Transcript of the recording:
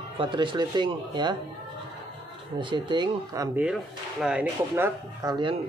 Buat resleting ya. Resleting ambil. Nah, ini kupnat kalian